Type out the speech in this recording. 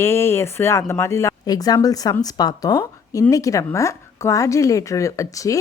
AAS அந்த மாதிரிலாம் example sums பார்த்தோம். இன்றைக்கி நம்ம குவாட்ரிலேட்டரல் வச்சு